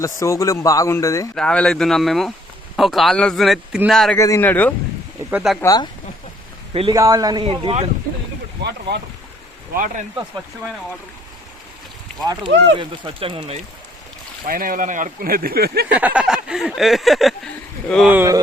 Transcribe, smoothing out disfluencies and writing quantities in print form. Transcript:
సోకులు బాగుంటది. ట్రావెల్ అవుతున్నాం మేము. ఒక కాళ్ళు వస్తున్నాయి, తిన్నా అరగ తిన్నాడు ఎక్కువ తక్కువ. పెళ్లి కావాలని. Water water water ఎంత స్వచ్ఛమైన వాటర్. వాటర్ చూడు ఎంత స్వచ్ఛంగా ఉన్నాయి. పైన ఎవరైనా కడుక్కునేది. ఓ.